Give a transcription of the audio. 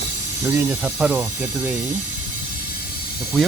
여기 이제 485 게이트웨이 구역.